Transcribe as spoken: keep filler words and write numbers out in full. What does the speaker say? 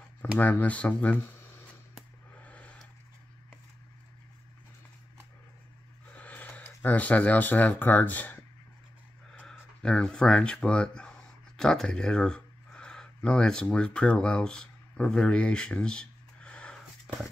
I might have missed something. Like I said, they also have cards. They're in French, but I thought they did, or no, they had some weird parallels or variations. But